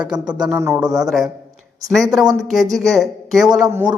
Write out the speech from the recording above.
ಅಂತಕ್ಕಂಥದ್ದನ್ನು ನೋಡೋದಾದರೆ ಸ್ನೇಹಿತರೆ, 1 ಕೆಜಿಗೆ ಕೇವಲ 3.